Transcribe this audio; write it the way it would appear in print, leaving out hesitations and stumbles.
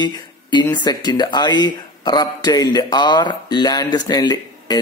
ഇൻസെക്റ്റിന്റെ I, റെപ്റ്റൈലിന്റെ R, land സ്നെയിലിന്റെ.